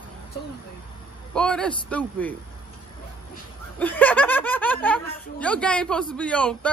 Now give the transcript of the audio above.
Tuesday. Boy, that's stupid. Your game supposed to be on Thursday.